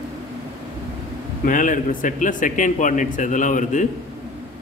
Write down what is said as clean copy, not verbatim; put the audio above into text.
மேலே இருக்கிற settle second coordinates எதெல்லாம் வருது?